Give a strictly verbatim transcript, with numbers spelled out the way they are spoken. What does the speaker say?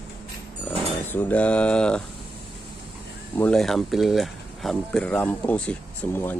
Nah, sudah mulai hampir hampir rampung sih semuanya.